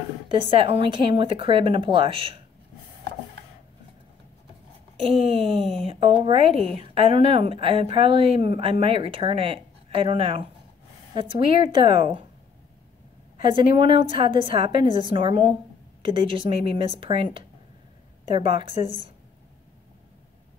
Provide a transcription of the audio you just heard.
This set only came with a crib and a plush. Alrighty. I don't know. I might return it. I don't know. That's weird though. Has anyone else had this happen? Is this normal? Did they just maybe misprint their boxes?